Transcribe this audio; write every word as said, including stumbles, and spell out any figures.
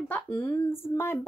Buttons, my